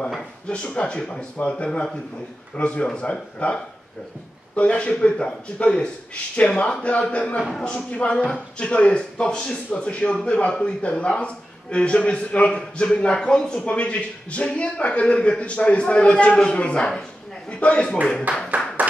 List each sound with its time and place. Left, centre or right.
0.5 s a man's voice: left
4.6 s a man's voice: left
18.3 s speech: right
18.8 s clapping: right